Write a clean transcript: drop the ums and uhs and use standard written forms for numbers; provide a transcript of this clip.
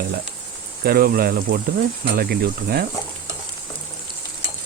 இலை, கருவேப்பிலை இலை போட்டு நல்லா கிண்டி விட்ருங்க.